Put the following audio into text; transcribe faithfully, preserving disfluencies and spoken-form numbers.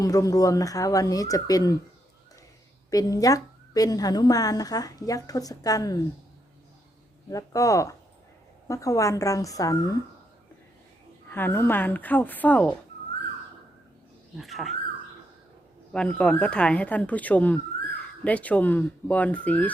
รวมๆนะคะ วันนี้จะเป็น เป็นยักษ์เป็นหนุมานนะคะ ยักษ์ทศกัณฐ์ แล้วก็ มัฆวานรังสรรค์ หนุมานเข้าเฝ้า นะคะ วันก่อนก็ถ่ายให้ท่านผู้ชม ได้ชมบอนสี